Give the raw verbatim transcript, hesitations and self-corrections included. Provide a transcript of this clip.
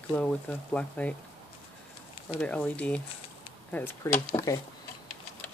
Glow with the black light or the L E D. That is pretty. Okay.